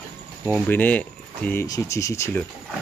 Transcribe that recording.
Ngombene di siji-siji, Lur.